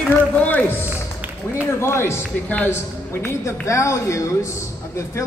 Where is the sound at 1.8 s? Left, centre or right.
Left.